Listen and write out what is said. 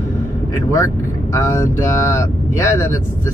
In work, and yeah, then it's the